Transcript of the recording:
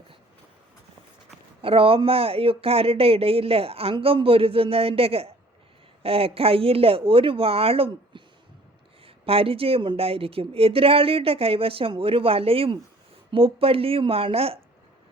റോമക്കാരുടെ ഇടയിൽ അംഗം പൊരുതുന്നതിന്റെ കയ്യിൽ ഒരു വാളും പരിചയമുണ്ടായിരിക്കും. എതിരാളിയുടെ കൈവശം ഒരു വലയും മുപ്പല്ലിയുമാണ്.